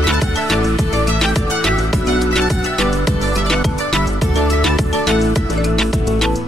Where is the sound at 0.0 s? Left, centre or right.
Centre.